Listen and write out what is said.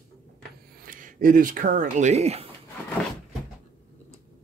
It is currently